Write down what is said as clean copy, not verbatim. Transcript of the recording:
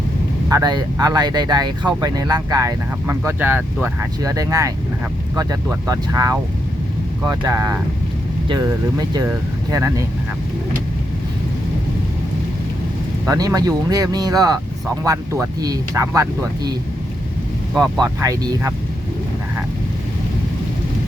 อะไรอะไรใด ๆ เข้าไปในร่างกายนะครับ มันก็จะตรวจหาเชื้อได้ง่ายนะครับ ก็จะตรวจตอนเช้า ก็จะ เจอหรือไม่เจอแค่นั้นเองนะครับ ตอนนี้มาอยู่กรุงเทพนี่ก็2 วันตรวจที3 วันตรวจที ก็ปลอดภัยดีครับ นะฮะ